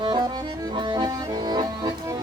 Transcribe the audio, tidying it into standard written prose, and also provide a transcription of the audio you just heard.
(no speech)